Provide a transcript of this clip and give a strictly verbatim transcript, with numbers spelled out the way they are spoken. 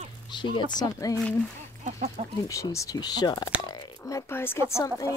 She gets something. I think she's too shy. Magpies get something.